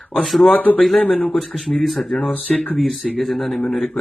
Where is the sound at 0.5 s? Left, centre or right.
Left.